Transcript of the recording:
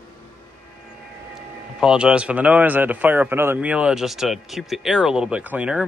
Apologize for the noise. I had to fire up another Miele just to keep the air a little bit cleaner,